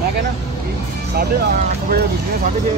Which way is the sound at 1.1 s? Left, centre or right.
Right.